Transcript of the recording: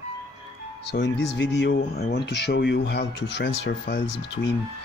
So in this video I want to show you how to transfer files between